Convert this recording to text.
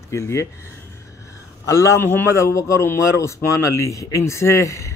के लिए। अल्लाह, मोहम्मद, अबू बकर, उमर, उस्मान, अली, इनसे।